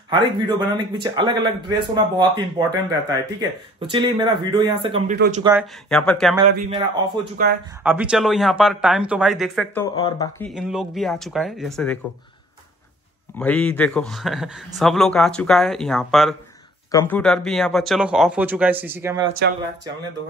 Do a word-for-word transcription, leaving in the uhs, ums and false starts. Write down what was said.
हर एक वीडियो बनाने के पीछे अलग अलग ड्रेस होना बहुत ही इंपॉर्टेंट रहता है, ठीक है। तो चलिए मेरा वीडियो यहाँ से कंप्लीट हो चुका है, यहाँ पर कैमरा भी मेरा ऑफ हो चुका है। अभी चलो यहाँ पर टाइम तो भाई देख सकते हो, और बाकी इन लोग भी आ चुका है, जैसे देखो भाई देखो सब लोग आ चुका है। यहाँ पर कंप्यूटर भी यहाँ पर चलो ऑफ हो चुका है, सीसी कैमरा चल रहा है, चलने दो।